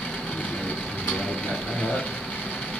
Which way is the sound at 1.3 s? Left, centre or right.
Left.